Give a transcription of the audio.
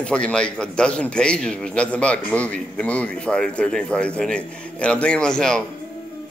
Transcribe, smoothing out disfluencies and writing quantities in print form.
Fucking like a dozen pages was nothing about the movie, Friday the 13th, Friday the 13th. And I'm thinking to myself,